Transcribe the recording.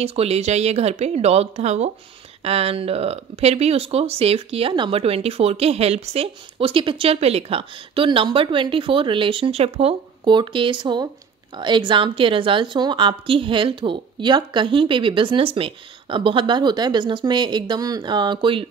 इसको ले जाइए घर पे, डॉग था वो, एंड फिर भी उसको सेव किया नंबर 24 के हेल्प से, उसकी पिक्चर पे लिखा। तो नंबर 24 रिलेशनशिप हो, कोर्ट केस हो, एग्ज़ाम के रिजल्ट्स हो, आपकी हेल्थ हो, या कहीं पे भी बिजनेस में, बहुत बार होता है बिजनेस में एकदम कोई।